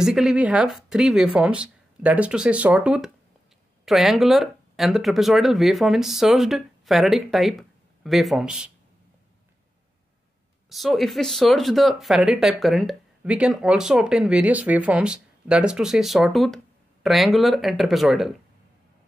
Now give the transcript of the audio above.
Basically, we have three waveforms, that is to say sawtooth, triangular and the trapezoidal waveform in surged Faradic type waveforms. So if we surge the Faradic type current, we can also obtain various waveforms, that is to say sawtooth, triangular and trapezoidal.